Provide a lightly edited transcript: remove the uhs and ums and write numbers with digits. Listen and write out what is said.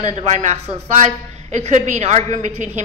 and Divine Masculine's life. It could be an argument between him